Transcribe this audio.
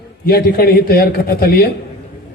या ठिकाणी ही तयार करण्यात आली आहे.